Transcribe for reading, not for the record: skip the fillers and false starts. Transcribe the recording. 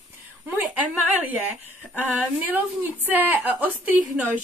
Můj e-mail je milovnice ostrých nožů.